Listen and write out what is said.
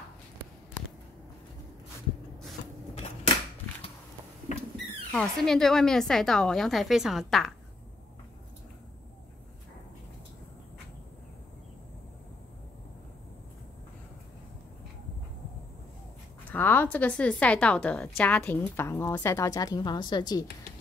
好，是面对外面的赛道哦，阳台非常的大。好，这个是赛道的家庭房哦，赛道家庭房的设计。